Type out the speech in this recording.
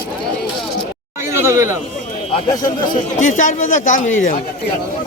কি 4-5 দাম নিলাম।